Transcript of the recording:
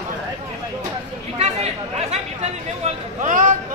88, હા સાહેબ, 88 90.